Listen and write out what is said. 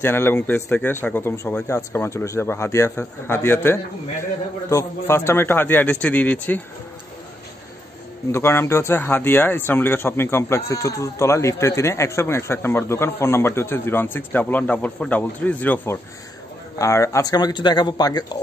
Channel এবং page থেকে স্বাগতম সবাইকে। আজকে আমরা চলে এসেছি আবার হাদিয়াতে। তো ফার্স্ট আমি একটু হাদিয়া অ্যাড্রেসটি দিয়ে দিচ্ছি। দোকান নামটি হচ্ছে হাদিয়া ইসলাম লীগের শপিং কমপ্লেক্সের চতুর্থ তলা, লিফটে 3, 100 এবং 101 নম্বর দোকান। ফোন নাম্বারটি হচ্ছে 01611443304। আর আজকে আমরা কিছু দেখাবো।